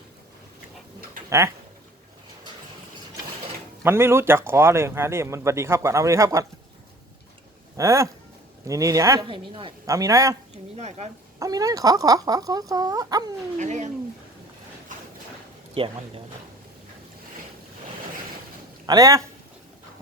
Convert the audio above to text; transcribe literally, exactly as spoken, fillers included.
ฮะ มันไม่รู้จักขอเลยฮาร์รี่มันสวัสดีครับก่อนเอาสวัสดีครับก่อน เออ นี่นี่นี่อ่ะ เดี๋ยวให้มีหน่อย เอามีน้อยอ่ะ ให้มีหน่อยก่อน เอามีน้อยขอขอขอขอขออ้ำ อะไรอ่ะ แจกมันเดี๋ยว อะไรอ่ะ